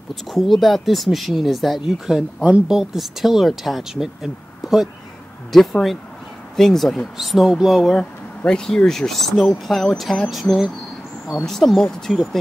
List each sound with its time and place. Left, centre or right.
0.1 s speech: centre
8.0 s a sound: centre
8.5 s speech: centre